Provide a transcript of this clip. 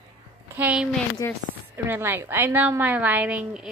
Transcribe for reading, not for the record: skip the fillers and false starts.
Came and just relaxed. I know my lighting